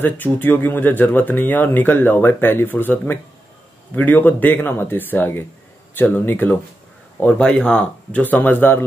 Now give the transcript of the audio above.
चूतियों की मुझे जरूरत नहीं है, और निकल जाओ भाई पहली फुर्सत में, वीडियो को देखना मत इससे आगे, चलो निकलो। और भाई हाँ, जो समझदार।